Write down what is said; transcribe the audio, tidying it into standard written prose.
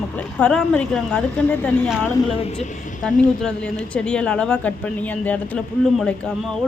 மக்களை பராமரிக்கிறாங்க. அதுக்குன்னே தனியாக ஆளுங்களை வச்சு தண்ணி ஊற்றுறதுலேருந்து செடிகள் அளவாக கட் பண்ணி அந்த இடத்துல புல் முளைக்காமல்.